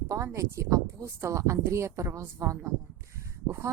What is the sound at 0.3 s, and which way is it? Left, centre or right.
Speech, right.